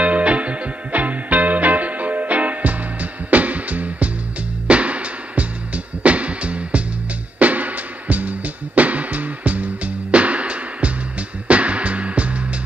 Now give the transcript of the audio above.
(no speech)